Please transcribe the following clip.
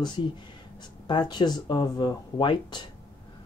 See patches of white.